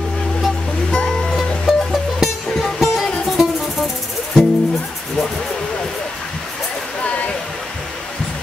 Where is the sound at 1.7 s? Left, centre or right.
Centre.